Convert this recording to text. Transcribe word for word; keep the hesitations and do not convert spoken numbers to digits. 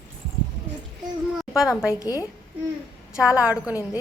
పోదాం పైకి. చాలా ఆడుకునింది.